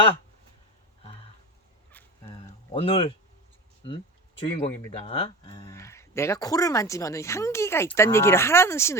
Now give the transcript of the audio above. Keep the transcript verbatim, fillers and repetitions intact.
아, 아, 오늘 음? 주인공입니다. 아. 내가 코를 만지면은 향기가 있다는 아. 얘기를 하라는 신호.